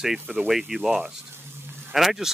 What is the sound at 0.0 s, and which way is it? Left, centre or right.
Speech, centre.